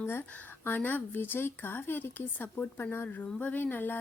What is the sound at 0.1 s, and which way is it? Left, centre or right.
A woman's voice, left.